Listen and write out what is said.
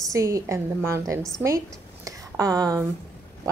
Sea and the mountains meet.